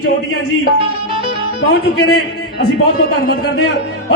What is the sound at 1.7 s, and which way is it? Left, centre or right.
Speech, left.